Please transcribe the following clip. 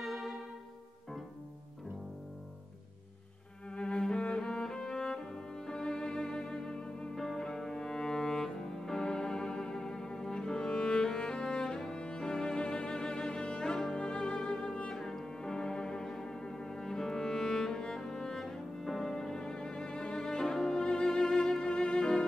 (no speech)